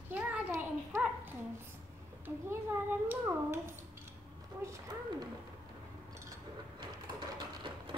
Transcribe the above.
Here are the instructions, and here are the molds which come.